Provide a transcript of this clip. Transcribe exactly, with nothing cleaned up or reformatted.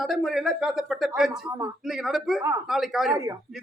நடைமுறையில பேசப்பட்ட பேச்சு. ஆமா. இன்னைக்கு நடப்பு, நாளை காரியம். காரியம்.